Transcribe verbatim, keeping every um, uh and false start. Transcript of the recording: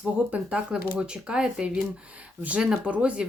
Свого пентакливого чекаєте, він вже на порозі.